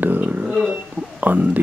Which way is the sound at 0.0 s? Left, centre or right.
Right.